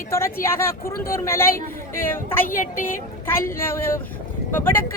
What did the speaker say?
தொடர்ச்சியாக குருந்தூர் மலை, தையிட்டி, வெடுக்கு.